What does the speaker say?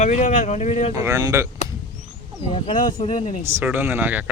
Video కాదు, రెండు వీడియోలు. రెండు. ఎక్కడో సుడి ఉంది నీకు. సుడుంది నాకు ఎక్కడ.